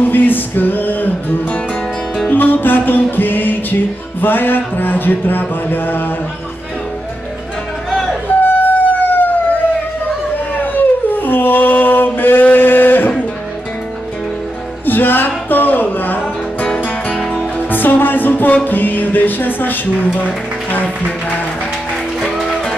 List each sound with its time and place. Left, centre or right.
0.0 s music: left
7.9 s music: centre
8.4 s siren: left
10.6 s a sound: left
14.9 s speech: left
16.6 s music: centre
17.6 s music: left